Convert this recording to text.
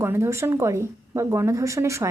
গণধর্ষণ করে বা গণধর্ষণে সহায়তা।